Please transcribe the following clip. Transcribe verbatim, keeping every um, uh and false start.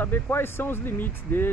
Saber quais são os limites dele.